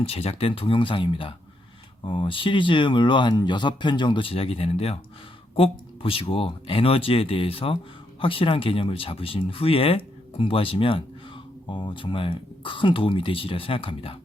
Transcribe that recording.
제작된 동영상입니다. 시리즈물로 한 6편 정도 제작이 되는데요. 꼭 보시고 에너지에 대해서 확실한 개념을 잡으신 후에 공부하시면 정말 큰 도움이 되시리라 생각합니다.